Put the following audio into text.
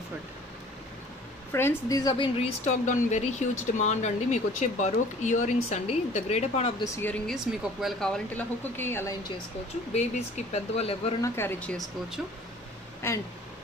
Friends, these have been restocked on very huge demand అండి. మీకు వచ్చే baroque ear rings అండి. The greater part of this earring is మీకు ఒకవేళ కావాలంటే ఇలా హుక్కి అలైన్ చేసుకోవచ్చు. బేబీస్కి, పెద్దవాళ్ళు ఎవరైనా క్యారీ చేసుకోవచ్చు. అండ్